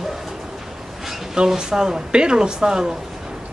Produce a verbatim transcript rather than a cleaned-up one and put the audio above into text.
Todos los sábados, pero los sábados.